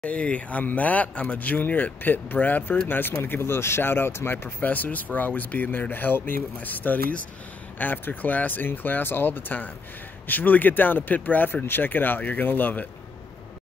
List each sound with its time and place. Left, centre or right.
0.0 s speech: left
4.6 s speech: left